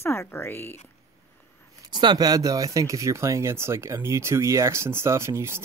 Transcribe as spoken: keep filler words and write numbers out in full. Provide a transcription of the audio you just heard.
It's not great. It's not bad, though. I think if you're playing against, like, a Mewtwo E X and stuff, and you